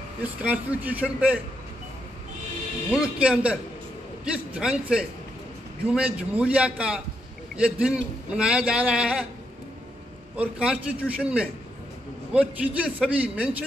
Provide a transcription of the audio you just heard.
इस कॉन्स्टिट्यूशन पे मुल्क के अंदर किस ढंग से यूम जमहूरिया का ये दिन मनाया जा रहा है और कॉन्स्टिट्यूशन में वो चीज़ें सभी मेंशन।